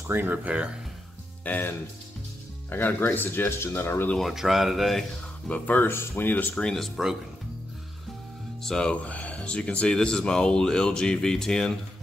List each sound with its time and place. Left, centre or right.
0.1 s speech: right
1.5 s speech: left
2.7 s speech: left
3.3 s speech: left
4.3 s speech: centre
5.5 s speech: left
5.9 s speech: left
6.5 s speech: centre
8.6 s speech: centre
8.9 s speech: left; by 11.7 s centre